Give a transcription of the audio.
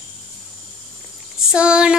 So.